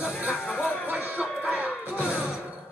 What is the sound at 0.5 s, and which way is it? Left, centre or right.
Music, left.